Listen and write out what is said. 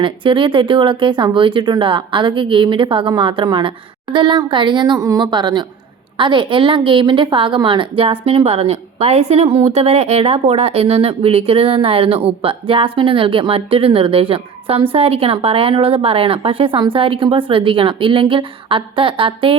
ചെറിയ തെറ്റുകളൊക്കെ സംഭവിച്ചിട്ടുണ്ടാകാം. അതൊക്കെ ഗെയിമിന്റെ ഭാഗം മാത്രമാണ്. അതെല്ലാം കഴിഞ്ഞെന്നും ഉമ്മ പറഞ്ഞു. അതെ, എല്ലാം ഗെയിമിന്റെ ഭാഗമാണ്, ജാസ്മിനും പറഞ്ഞു. വയസ്സിന് മൂത്തവരെ എടാ പോടാ എന്നൊന്നും വിളിക്കരുതെന്നായിരുന്നു ഉപ്പ ജാസ്മിന് നൽകിയ മറ്റൊരു നിർദ്ദേശം. സംസാരിക്കണം, പറയാനുള്ളത് പറയണം. പക്ഷേ സംസാരിക്കുമ്പോൾ ശ്രദ്ധിക്കണം. ഇല്ലെങ്കിൽ അത്തയെ.